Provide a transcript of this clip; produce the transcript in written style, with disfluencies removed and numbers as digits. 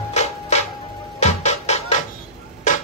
(no speech)